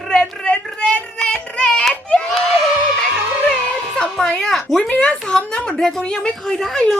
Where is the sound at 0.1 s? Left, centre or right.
Centre.